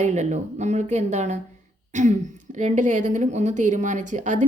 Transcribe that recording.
കാര്യമില്ലല്ലോ. നമ്മൾക്ക് എന്താണ്, രണ്ടിലേതെങ്കിലും ഒന്ന് തീരുമാനിച്ച്.